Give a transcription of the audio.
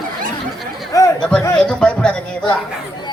இந்த பாரு, நீ எதுவும் பயப்படாத, நீ எதுவும்.